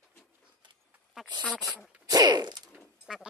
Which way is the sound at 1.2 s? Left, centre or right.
Centre.